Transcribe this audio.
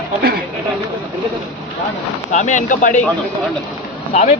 స్వామి వెనక పడి స్వామి.